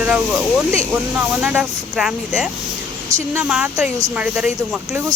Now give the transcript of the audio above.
Only 1.5 gram ಇದೆ. ಚಿನ್ನ ಮಾತ್ರ ಯೂಸ್ ಮಾಡಿದ್ದಾರೆ. ಇದು ಮಕ್ಕಳಿಗೂ.